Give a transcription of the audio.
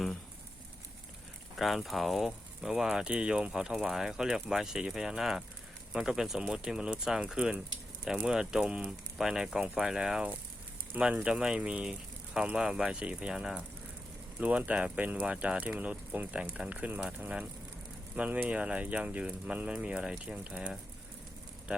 การเผาไม่ว่าที่โยมเผาถวายเขาเรียกบายสีพญานาคมันก็เป็นสมมุติที่มนุษย์สร้างขึ้น แต่เมื่อจมไปในกองไฟแล้ว มันจะไม่มีคำว่าบายสีพญานาค ล้วนแต่เป็นวาจาที่มนุษย์ปรุงแต่งกันขึ้นมาทั้งนั้น มันไม่มีอะไรยั่งยืน มันไม่มีอะไรเที่ยงแท้ แต่